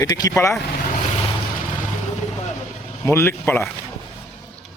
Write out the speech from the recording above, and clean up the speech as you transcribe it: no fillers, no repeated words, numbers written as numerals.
এটা কি পাড়া? মল্লিক পাড়া।